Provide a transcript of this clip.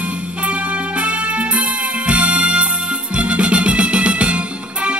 (no speech)